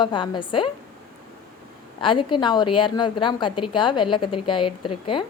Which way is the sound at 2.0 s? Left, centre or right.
Centre.